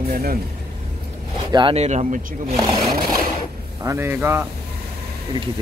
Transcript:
보면은 이 안에를 한번 찍어보면 안에가 이렇게.